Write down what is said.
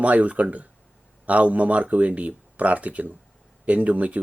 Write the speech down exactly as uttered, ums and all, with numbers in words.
ഉൾക്കൊണ്ട് ആ ഉമ്മമാർക്ക് വേണ്ടിയും പ്രാർത്ഥിക്കുന്നു. എന്റെ ഉമ്മയ്ക്ക്.